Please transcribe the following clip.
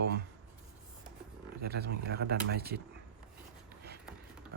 ม จะได้ตรงนี้แล้วก็ดันไม้ชิด